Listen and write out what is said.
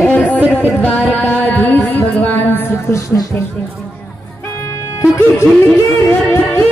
और सिर्फ द्वारकाधीश भगवान श्री कृष्ण थे, क्योंकि जिनके रथ की।